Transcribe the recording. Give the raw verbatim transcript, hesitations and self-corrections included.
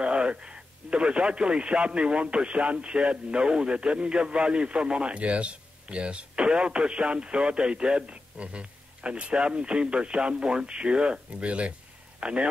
Uh, there was actually seventy-one percent said no, they didn't give value for money. Yes, yes. twelve percent thought they did, Mm-hmm. and seventeen percent weren't sure. Really? And then